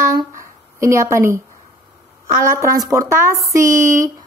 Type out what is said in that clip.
Ini apa nih? Alat transportasi.